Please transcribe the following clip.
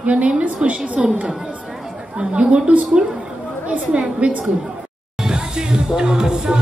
Your name is Khushi Sonkar. You go to school? Yes, ma'am. Which school?